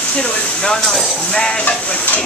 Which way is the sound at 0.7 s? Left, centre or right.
Centre.